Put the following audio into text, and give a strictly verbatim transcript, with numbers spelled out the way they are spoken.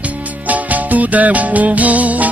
Tudo é um horror.